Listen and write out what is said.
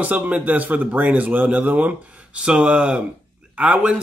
Supplement that's for the brain as well, another one. So I wouldn't